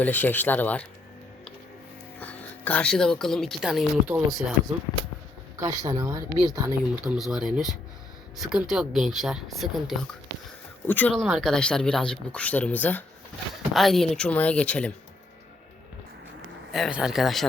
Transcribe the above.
Böyle şeşler var. Karşıda bakalım iki tane yumurta olması lazım. Kaç tane var? Bir tane yumurtamız var henüz. Sıkıntı yok gençler. Sıkıntı yok. Uçuralım arkadaşlar birazcık bu kuşlarımızı. Haydi yine uçurmaya geçelim. Evet arkadaşlar.